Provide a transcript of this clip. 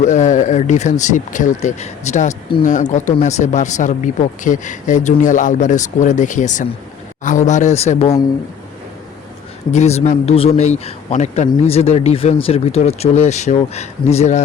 Defensive খেলতে, যেটা গত ম্যাচে বার্সার বিপক্ষে জুনিয়র আলভারেজ করে দেখিয়েছেন। আলভারেজ এবং গ্রিজম্যান দুজনেই অনেকটা নিজেদের ডিফেন্সের ভিতরে চলে এসেও নিজেরা